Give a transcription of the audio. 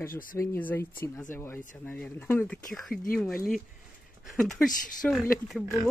Кажу, свині зайці називаються, мабуть. Вони такі худі, малі. Дощ ішов, гляньте, було.